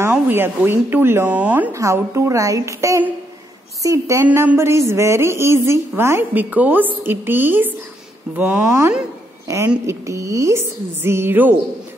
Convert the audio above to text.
Now we are going to learn how to write 10. See, 10 number is very easy. Why? Because it is 1 and it is 0.